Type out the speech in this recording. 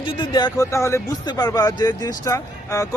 যদি দেখো তাহলে বুঝতে পারবা যে জিনিসটা।